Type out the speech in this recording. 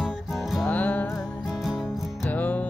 I don't.